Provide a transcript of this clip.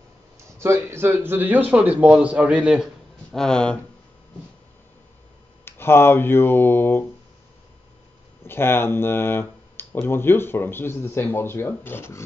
So the useful of these models are really how you can what you want to use for them. So this is the same models again.